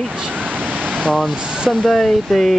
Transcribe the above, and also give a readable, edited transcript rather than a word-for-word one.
Beach on Sunday the